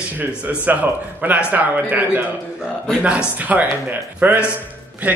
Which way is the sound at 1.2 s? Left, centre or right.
Right.